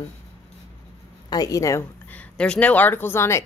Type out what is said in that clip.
You know, there's no articles on it.